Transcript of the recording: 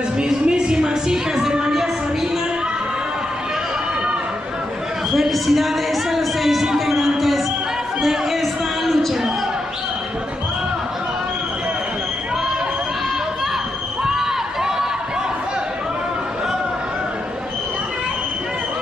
Las mismísimas hijas de María Sabina. Felicidades a las 6 integrantes de esta lucha.